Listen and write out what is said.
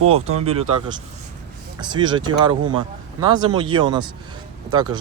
По автомобілю також свіжа тігар гума на зиму. Є у нас також.